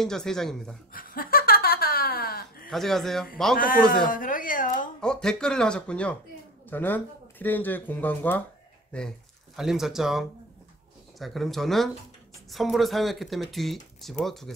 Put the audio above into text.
3장입니다. 가져가세요. 마음껏 고르세요. 그러게요. 댓글을 하셨군요. 저는 티레인저의 공간과 네, 알림 설정. 자, 그럼 저는 선물을 사용했기 때문에 뒤집어 두겠습니다.